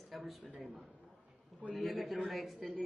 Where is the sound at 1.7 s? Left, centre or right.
Centre.